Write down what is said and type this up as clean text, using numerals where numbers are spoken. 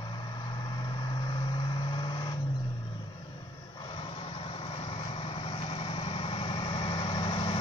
(no speech)